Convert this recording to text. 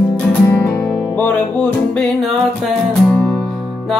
But it wouldn't be nothing,